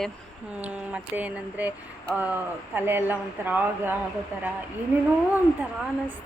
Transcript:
ಮತ್ತು ಏನಂದರೆ ತಲೆ ಎಲ್ಲ ಒಂಥರ ಆಗೋ ಥರ, ಏನೇನೋ ಒಂಥರ ಅನ್ನಿಸ್ತು.